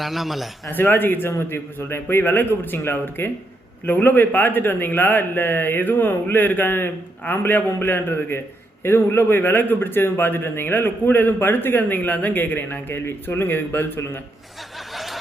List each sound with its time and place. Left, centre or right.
0.0 s a man's voice: centre
0.7 s a man's voice: left
14.9 s snicker: centre